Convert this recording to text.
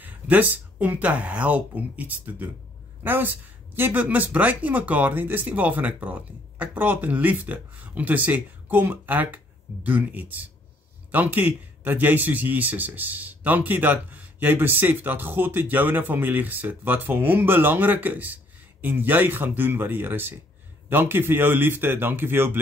Dis om te help om iets te doen. Nou is jy misbruik nie mekaar nie, dis nie waarvan ek praat nie. Ek praat in liefde om te sê, kom ek doen iets. Dankie dat jy soos Jesus is. Dankie dat jy besef dat God het jou in 'n familie gesit wat vir hom belangrik is en jy gaan doen wat die Here sê. Dankie vir jou liefde, dankie vir jou.